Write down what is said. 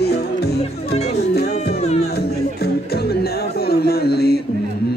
On me. Come on now, follow my lead. Come on now, follow my lead.